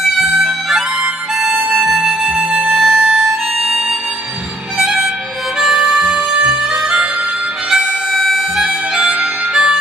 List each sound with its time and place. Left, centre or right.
0.4 s music: centre
2.7 s music: centre
3.0 s music: centre
4.7 s harmonica: centre
8.3 s harmonica: centre
9.1 s harmonica: right